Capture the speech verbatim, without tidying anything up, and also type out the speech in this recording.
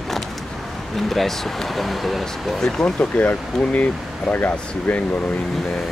L'ingresso praticamente della scuola. Fai conto che alcuni ragazzi vengono in